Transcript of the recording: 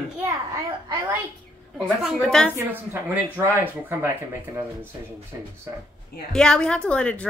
Yeah, I like. Well, let's give it some time. When it dries, we'll come back and make another decision too. So. Yeah. Yeah, we have to let it dry.